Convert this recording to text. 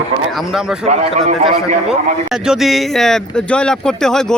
আমরা আমরা সর্বোচ্চটা চেষ্টা করবো। যদি জয়লাভ করতে হয়।